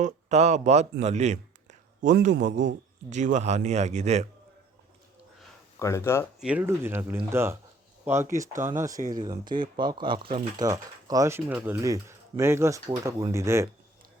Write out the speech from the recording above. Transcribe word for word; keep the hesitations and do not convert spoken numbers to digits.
ಅಬೋಟಾಬಾದ್ನಲ್ಲಿ ಒಂದು ಮಗು ಜೀವಹಾನಿಯಾಗಿದೆ. ಕಳೆದ ಎರಡು ದಿನಗಳಿಂದ ಪಾಕಿಸ್ಥಾನ ಸೇರಿದಂತೆ ಪಾಕ್ ಆಕ್ರಮಿತ ಕಾಶ್ಮೀರದಲ್ಲಿ ಮೇಘಸ್ಫೋಟಗೊಂಡಿದೆ.